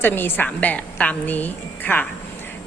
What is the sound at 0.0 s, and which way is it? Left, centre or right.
A woman's voice, left.